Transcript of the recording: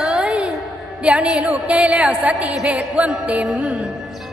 ย เดี๋ยวนี้ลูกใหญ่แล้วสติเพศความเต็ม